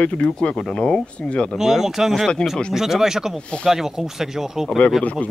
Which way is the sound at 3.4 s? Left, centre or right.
Left.